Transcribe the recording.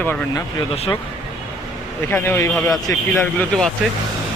পারবেন না প্রিয় দর্শক। এখানেও এইভাবে আছে, পিলারগুলোতেও আছে।